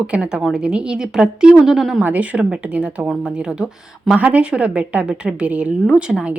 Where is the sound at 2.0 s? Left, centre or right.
Right.